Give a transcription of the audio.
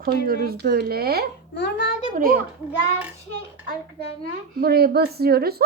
Koyuyoruz böyle. Normalde Buraya. Bu gerçek arkadaşlar. Buraya basıyoruz.